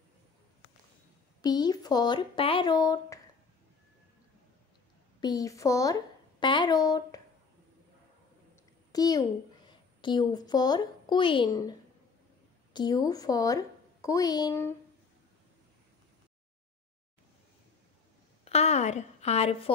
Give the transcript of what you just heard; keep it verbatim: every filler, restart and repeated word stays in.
P for parrot. P for parrot. Q. Q for queen. Q for queen. R. R for